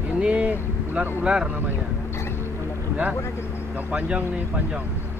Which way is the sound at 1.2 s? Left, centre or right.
Centre.